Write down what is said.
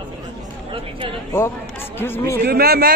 Oh, excuse me. Ma'am.